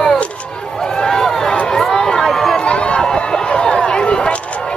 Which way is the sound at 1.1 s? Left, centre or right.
Centre.